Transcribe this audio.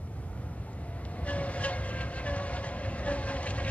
(no speech)